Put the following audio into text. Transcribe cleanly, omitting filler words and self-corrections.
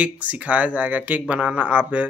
Cake सिखाया जाएगा, cake बनाना आप।